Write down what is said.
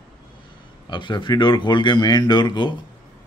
अब safety door खोल के मेन डोर को।